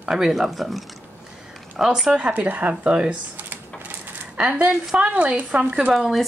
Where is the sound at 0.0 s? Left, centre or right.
Centre.